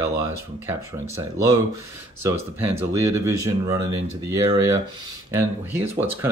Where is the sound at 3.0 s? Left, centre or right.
Centre.